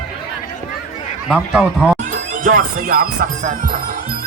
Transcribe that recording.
น้ำเต้าทอง ยอดสยามศักดิ์แสนพัน